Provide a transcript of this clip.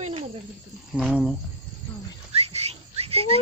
Vayan a morder. No, no. Ah, bueno.